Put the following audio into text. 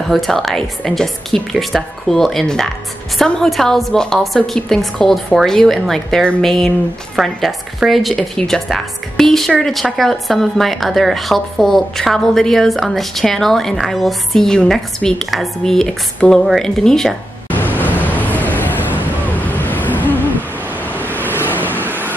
Hotel ice and just keep your stuff cool in that. Some hotels will also keep things cold for you in like their main front desk fridge if you just ask. Be sure to check out some of my other helpful travel videos on this channel, and I will see you next week as we explore Indonesia.